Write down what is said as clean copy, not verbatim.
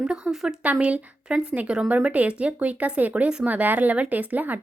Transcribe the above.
To home food Tamil. Friends, இன்றைக்கி ரொம்ப ரொம்ப டேஸ்டியாக குயிக்காக செய்யக்கூடிய சும்மா வேறு லெவல் டேஸ்ட்டில்.